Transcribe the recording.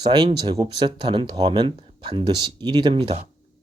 사인 제곱 세타는 더하면 반드시 1이 됩니다.